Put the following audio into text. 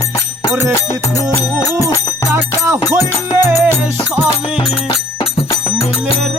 ওরে কিছু টাকা হইলে সবই মিলে।